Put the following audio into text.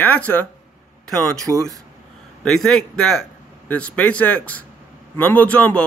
NASA telling the truth. They think that the SpaceX mumbo jumbo.